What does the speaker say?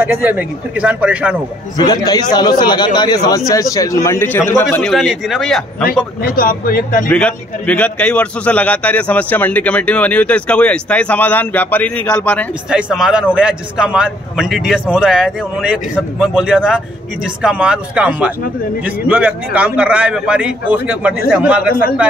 कैसे जमेगी, फिर किसान परेशान होगा। विगत कई सालों से लगातार ये समस्या मंडी क्षेत्र में बनी हुई है थी ना भैया, हमको नहीं तो आपको एक विगत कई वर्षों से लगातार ये समस्या मंडी कमेटी में बनी हुई, तो इसका कोई स्थायी समाधान व्यापारी नहीं निकाल पा रहे हैं। स्थायी समाधान हो गया, जिसका माल मंडी डीएस महोदय आए थे, उन्होंने एक सब बोल दिया था कि जिसका माल उसका हम्माल, जिस जो व्यक्ति काम कर रहा है व्यापारी वो उसके मर्जी से हम्माल रख सकता है।